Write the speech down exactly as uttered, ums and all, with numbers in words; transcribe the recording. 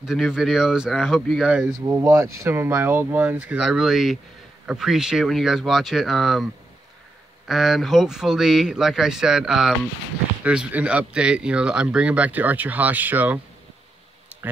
The new videos, and I hope you guys will watch some of my old ones, because I really appreciate when you guys watch it. Um, and hopefully, like I said, um, there's an update. You know, I'm bringing back the Archer Haas show.